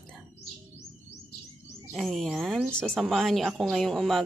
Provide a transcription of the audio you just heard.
Ayan. So, samahan niyo ako ngayong umaga.